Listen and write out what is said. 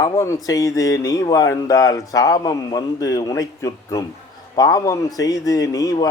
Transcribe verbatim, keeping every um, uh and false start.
பாவம் செய்து நீ வாழ்ந்தால் சாபம் வந்து உனைச் சுற்றும். பாவம் செய்து நீ.